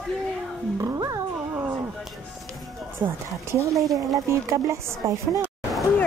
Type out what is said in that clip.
So I'll talk to you all later. I love you. God bless. Bye for now. We are.